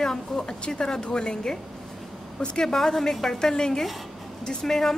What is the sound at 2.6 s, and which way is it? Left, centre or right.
Speech, centre.